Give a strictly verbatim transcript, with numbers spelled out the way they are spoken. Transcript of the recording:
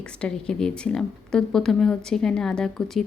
Extra রেখে দিয়েছিলাম। তো প্রথমে হচ্ছে এখানে আদা কুচি।